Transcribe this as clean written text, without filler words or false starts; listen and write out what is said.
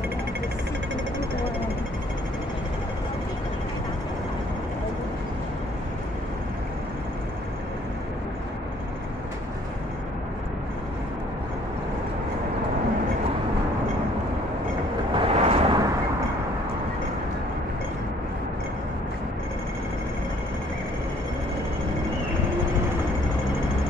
The city.